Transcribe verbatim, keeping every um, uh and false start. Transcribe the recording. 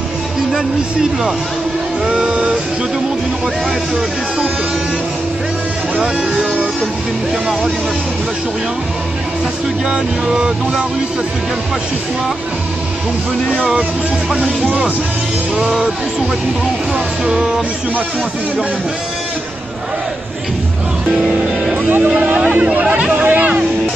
Inadmissible. Euh, je demande une retraite décente. Voilà, et euh, comme disait mon camarade, on lâche, on lâche rien. Ça se gagne euh, dans la rue, ça se gagne pas chez soi. Donc venez, euh, plus on sera nombreux, euh, plus on répondra en force euh, à monsieur Macron, à son gouvernement. On est dans la rue, on lâche rien.